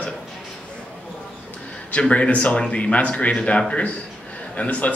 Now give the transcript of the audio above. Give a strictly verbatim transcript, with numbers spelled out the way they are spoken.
Jim Brain is selling the Masquerade adapters, and this lets